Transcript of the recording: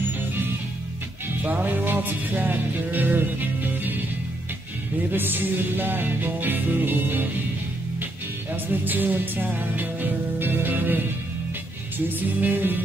Bonnie wants a cracker. Maybe she would like more food. Ask me to untie her. Chasing me.